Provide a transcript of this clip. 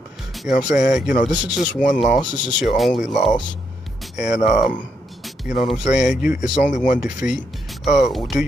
You know what I'm saying? You know, this is just one loss. This is your only loss. And, you know what I'm saying? It's only one defeat. Do